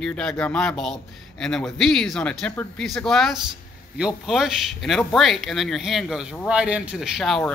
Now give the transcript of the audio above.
Your daggum eyeball. And then with these on a tempered piece of glass, you'll push and it'll break, and then your hand goes right into the shower.